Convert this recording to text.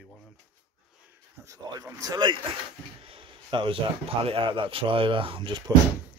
That's live on telly. That was that pallet out that trailer. I'm just putting them.